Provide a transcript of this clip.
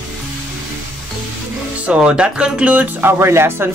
So that concludes our lesson.